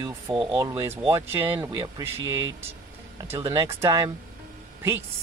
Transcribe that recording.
For always watching. We appreciate. Until the next time, peace.